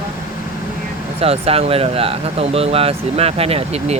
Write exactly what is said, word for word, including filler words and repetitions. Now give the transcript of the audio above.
เขาเจ้าสั่งไว้แล้วล่ะเราต้องเบิ่งว่าสิมาภายในอาทิตย์นี้